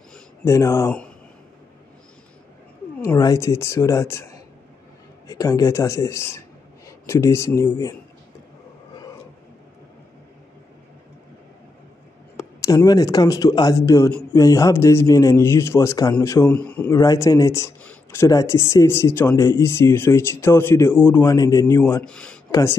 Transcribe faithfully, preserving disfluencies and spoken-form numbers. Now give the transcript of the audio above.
Then I'll write it so that you can get access to this new V I N. And when it comes to as built, when you have this V I N and you use VuScan, so writing it so that it saves it on the E C U, so it tells you the old one and the new one. You can see.